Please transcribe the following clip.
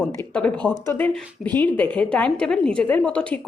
মন্দির। তবে ভক্তদের ভিড় দেখে টাইম টেবিল নিজেদের মতো ঠিক।